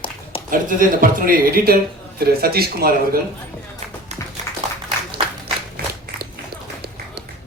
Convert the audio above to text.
அடுத்தது இந்த படத்தினுடைய எடிட்டர் திரு சதீஷ்குமார் அவர்கள்.